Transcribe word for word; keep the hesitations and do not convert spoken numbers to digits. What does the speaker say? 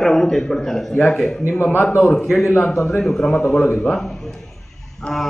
ಕ್ರಮವನ್ನು ತೆಗೆದುಕೊಳ್ತಾರೆ ಸರ್. ಯಾಕೆ ನಿಮ್ಮ ಮಾತನ್ನ ಅವರು ಕೇಳಿಲ್ಲ ಅಂತಂದ್ರೆ ನೀವು ಕ್ರಮ ತಗೊಳ್ಳೋದಿಲ್ವಾ? ಆ,